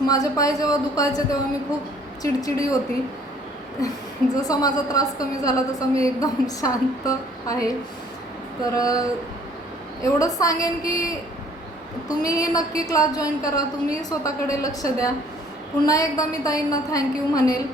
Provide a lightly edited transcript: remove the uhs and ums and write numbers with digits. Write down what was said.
माझे पाय जेव्हा दुखायचे तेव्हा मी खूप चिडचिडी होती. जसा माझा त्रास कमी झाला तसा मी एकदम शांत आहे. तर एवढंच सांगेन की तुम्हीही नक्की क्लास जॉईन करा, तुम्ही स्वतःकडे लक्ष द्या. पुन्हा एकदा मी ताईंना thank you म्हणेल.